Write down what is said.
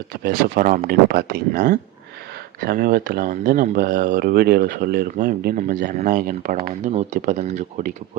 பற்றி பேச போகிறோம் அப்படின்னு பார்த்தீங்கன்னா, சமீபத்தில் வந்து நம்ம ஒரு வீடியோவில் சொல்லியிருப்போம், எப்படி நம்ம ஜனநாயகன் படம் வந்து 115 கோடிக்கு.